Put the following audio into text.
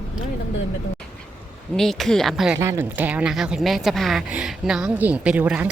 ไม่ต้องเดินไปตรง นี่คืออำเภอลาดหลุมแก้วนะคะ คุณแม่จะพาน้องหญิงไปดูร้าน